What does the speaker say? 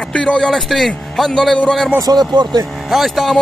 Tiro de al stream, dándole duro al hermoso deporte. Ahí estamos.